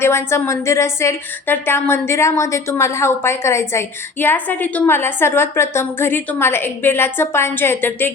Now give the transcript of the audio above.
देवांचं मंदिर असेल तर त्या मंदिरामध्ये तुम्हाला हा उपाय करायचा आहे. यासाठी तुम्हाला सर्वात प्रथम घरी तुम्हाला एक बेलाचं पान जे आहे तर ते.